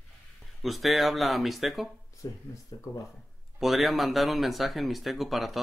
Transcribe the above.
¿Usted habla mixteco? Sí, mixteco bajo. ¿Podría mandar un mensaje en mixteco para toda